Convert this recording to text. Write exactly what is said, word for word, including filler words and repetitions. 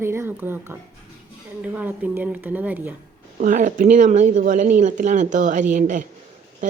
നമുക്ക് നോക്കാം. രണ്ട് വാഴപ്പിണ്ടിയാണ് എടുത്തത്, അരിയാം. വാഴപ്പിണ്ടി നമ്മൾ ഇതുപോലെ നീളത്തിലാണ് കേട്ടോ അരിയേണ്ടത്.